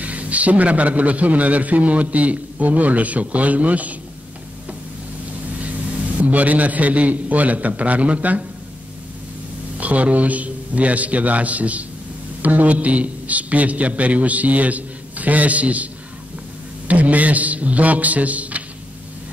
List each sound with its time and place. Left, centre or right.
0.0 s a man's voice: right
6.3 s a man's voice: right
9.8 s a man's voice: right